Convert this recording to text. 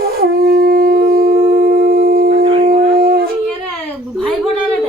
ভাই ফোটারে।